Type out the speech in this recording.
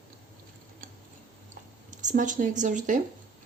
Смачно, як завжди.